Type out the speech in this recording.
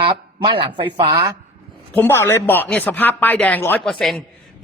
ครับม่านหลังไฟฟ้า ผมบอกเลยเบาะเนี่ยสภาพป้ายแดง100%